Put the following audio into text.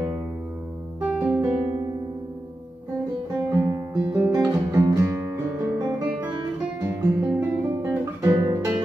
(no speech)